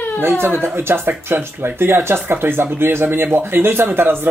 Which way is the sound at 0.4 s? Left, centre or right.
Right.